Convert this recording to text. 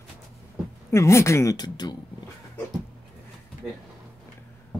What to do?